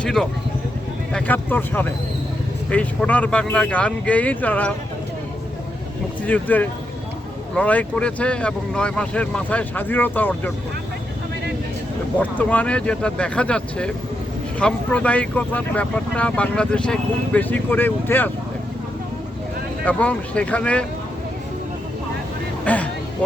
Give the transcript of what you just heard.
ছিল ৭১ সালে, এই সোনার বাংলা গান গেয়েই তারা মুক্তিযুদ্ধে লড়াই করেছে এবং ৯ মাসের মাথায় স্বাধীনতা অর্জন করেছে। বর্তমানে যেটা দেখা যাচ্ছে, সাম্প্রদায়িকতার ব্যাপারটা বাংলাদেশে খুব বেশি করে উঠে আসছে এবং সেখানে।